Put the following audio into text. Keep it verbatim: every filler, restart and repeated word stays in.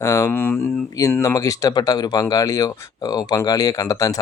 നമുക്കിഷ്ടപ്പെട്ട ഒരു പങ്കാളിയോ പങ്കാളിയെ കണ്ടെത്താൻ.